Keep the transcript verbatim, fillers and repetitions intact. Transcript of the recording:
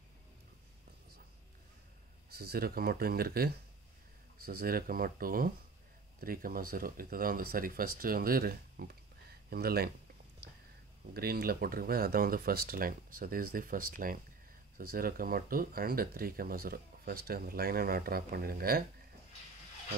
So zero comma two இங்கே இருக்குது. So zero comma two three comma zero இதுதான் வந்து சரி ஃபஸ்ட்டு வந்து இந்த லைன் க்ரீனில் போட்டிருக்கேன், அதான் வந்து first line. So this the first line. So zero comma two and three comma zero. First அந்த லைனை நான் ட்ரா பண்ணிடுங்க.